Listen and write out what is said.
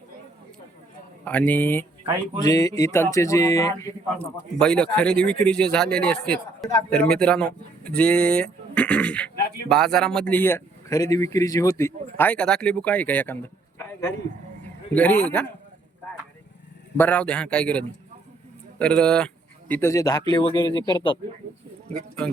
आणि जे इथलचे जे बैल खरेदी विक्री जे झालेली असते, तर मित्रांनो, जे बाजारामधली ही खरेदी विक्री जी होती, आहे का दाखले बुक आहे का एखादं? घरी आहे का? बरं, राहू दे, हा, काय गरज नाही. तर तिथं जे धाकले वगैरे जे करतात.